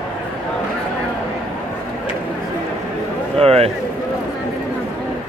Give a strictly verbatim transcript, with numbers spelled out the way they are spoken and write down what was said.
All right.